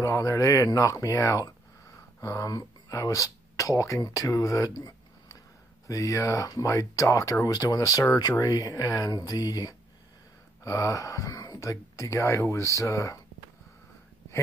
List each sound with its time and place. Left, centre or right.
0.0 s speech: left
8.3 s speech: left